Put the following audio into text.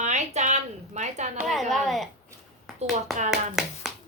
ไม้จันทร์ไม้จันทร์อะไร อ่านว่าอะไรอะ ตัวการัน